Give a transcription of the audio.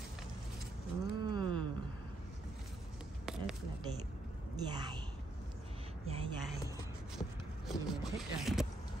Rất là đẹp, dài dài dài, mình thích rồi.